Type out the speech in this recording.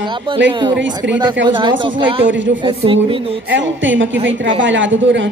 Leitura e escrita, que é os nossos leitores do futuro. É um tema que vem trabalhado durante